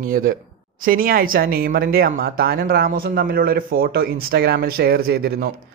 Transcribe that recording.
ശനിയാഴ്ച നെയ്മറിന്റെ അമ്മ താനും റാമോസും തമ്മിലുള്ള ഒരു ഫോട്ടോ ഇൻസ്റ്റാഗ്രാമിൽ ഷെയർ ചെയ്തിരുന്നു.